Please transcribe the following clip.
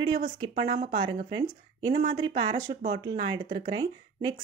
வீடியோவை ஸ்கிப் பண்ணாமல் பாருங்கள் ஃப்ரெண்ட்ஸ். இந்த மாதிரி பேராஷூட் பாட்டில் நான் எடுத்திருக்கிறேன். நெக்ஸ்ட்.